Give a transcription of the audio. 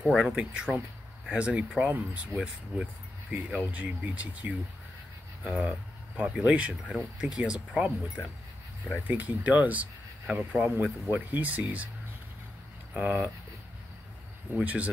I don't think Trump has any problems with the LGBTQ population. I don't think he has a problem with them, but I think he does have a problem with what he sees, which is